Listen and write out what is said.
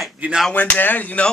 You know, I went there, you know.